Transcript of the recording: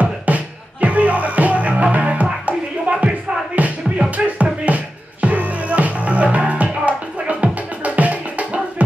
Get me on the court and come in the clock cleaner. Yo, my baseline leader should be a misdemeanor. Shooting it up with a perfect arc. It's like I'm pushing a grenade. It's perfect.